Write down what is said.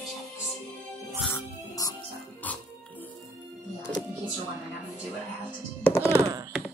Checks. So, yeah, in case you're wondering, I'm gonna do what I have to do.